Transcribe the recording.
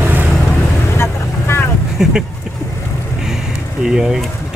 Sudah terkenal. Iya.